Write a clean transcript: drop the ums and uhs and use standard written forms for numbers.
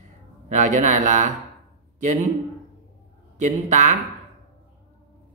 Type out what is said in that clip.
Rồi chỗ này là 9 9 8.